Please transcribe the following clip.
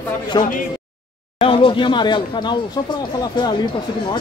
Show. É um loguinho amarelo, canal só pra falar foi ali pra Norte.